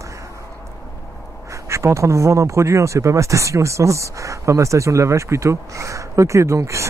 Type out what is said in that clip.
Je suis pas en train de vous vendre un produit, hein, c'est pas ma station essence, enfin ma station de lavage plutôt. Ok, donc.